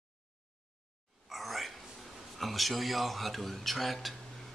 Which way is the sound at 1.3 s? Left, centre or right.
Centre.